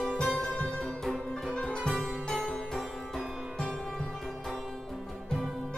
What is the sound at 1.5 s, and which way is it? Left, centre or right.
Music, centre.